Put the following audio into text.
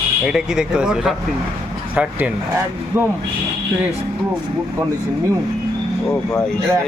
এটা কি দেখতে পাচ্ছি? এটা 13। 13। একদম ফ্রেশ, পুরো good condition, new. ও ভাই। এটা।